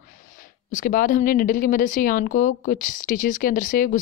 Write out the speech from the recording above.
उसके बाद हमने निडल की मदद से यार्न को कुछ स्टिचेस के अंदर से।